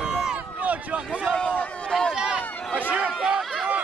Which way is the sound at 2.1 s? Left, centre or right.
Right.